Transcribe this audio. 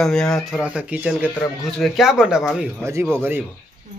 हम यहाँ थोड़ा सा किचन के तरफ घुस गए। क्या बन रहा भाभी? अजीब हो गरीब हो।